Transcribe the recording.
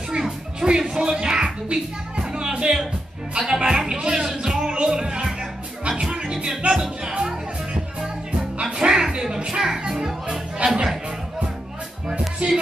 Three and four jobs a week. You know what I'm saying? I got my applications all over the place. I'm trying to get me another job. I'm trying, baby, I'm trying. That's right. See,